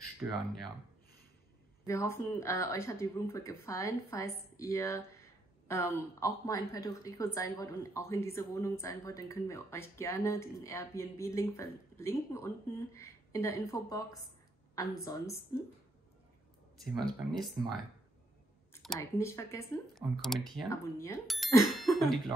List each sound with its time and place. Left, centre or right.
1.9 s a woman's voice: centre
17.3 s speech: centre
18.7 s speech: centre